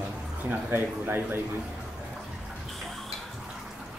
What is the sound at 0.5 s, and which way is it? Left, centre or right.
Speech, right.